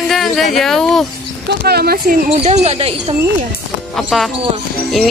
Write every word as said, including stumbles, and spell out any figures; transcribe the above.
Enggak, enggak jauh. Kok kalau masih muda nggak ada hitamnya ya? Apa? Semua. Ini.